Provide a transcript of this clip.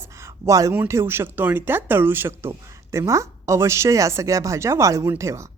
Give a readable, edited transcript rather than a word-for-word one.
वाळवून ठेवू शकतो आणि त्या तळू शकतो. तेव्हा अवश्य या सगळ्या भाज्या वाळवून ठेवा.